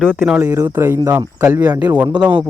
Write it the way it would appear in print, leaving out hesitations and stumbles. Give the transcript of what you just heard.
24-25ஆம் கல்வியாண்டில் 9ஆம் வகுப்பு.